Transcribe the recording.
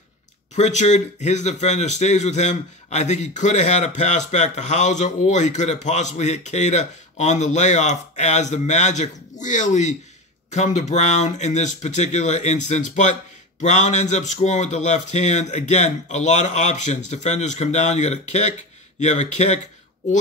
Pritchard, his defender, stays with him. I think he could have had a pass back to Hauser, or he could have possibly hit Queta on the layoff as the Magic really come to Brown in this particular instance. But Brown ends up scoring with the left hand. Again, a lot of options. Defenders come down. You got a kick. You have a kick. Or